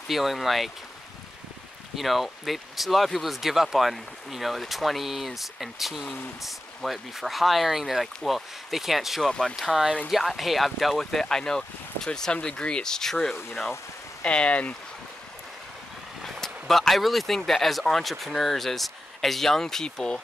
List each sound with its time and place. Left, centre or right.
0.1 s speech: centre
2.0 s speech: centre
9.3 s speech: centre
10.0 s speech: centre
16.2 s speech: centre